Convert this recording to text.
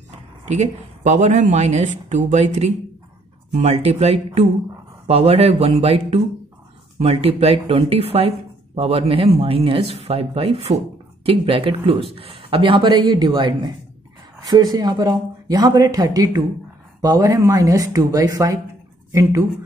ठीक है, पावर है -2/3 मल्टीप्लाई 2, पावर है 1/2 मल्टीप्लाई 25, पावर में है -5/4, ठीक, ब्रैकेट क्लोज। अब यहाँ पर है ये डिवाइड में, फिर से यहाँ पर आओ, यहाँ पर है 32, पावर है -2/5 इंटू।